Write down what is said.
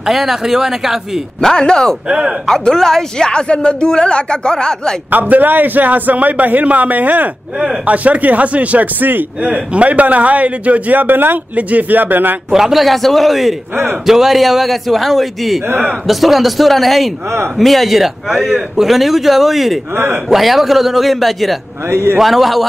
Ayaan akhriyey waana ka cafiyey. Maandhow, Cabdulaahi Sheekh Xasan maduulala ka kor hadlay. Cabdulaahi Sheekh Xasan mayba hilmaamay he asharkii Xasan Sheegsii mayban ahaay lijoojiya benang lijiifiya benang. War Cabdullahi Sheekh Xasan wuxuu yidhi Jawaariyaa waagaasi waxaan weydiiyey dastuurkan dastuuraan ahayn miyaa jira? Wuxuuna iigu jawaabo yidhi waxyaabo kaloodan ogeyn baa jira, waana waxa uu.